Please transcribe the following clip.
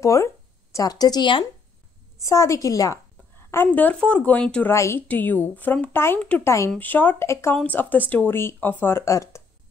ഇപ്പോൾ ചർച്ച ചെയ്യാൻ സാധിക്കില്ല. I am therefore going to write to you from time to time short accounts of the story of our earth.